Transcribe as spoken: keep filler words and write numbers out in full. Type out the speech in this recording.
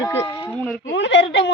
மூணு இருக்கு. மூணு பேர்கிட்ட.